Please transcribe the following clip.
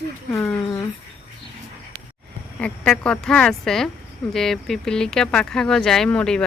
একটা কথা আছে যে পিপিলিকা পাখা গজায় মরিবার।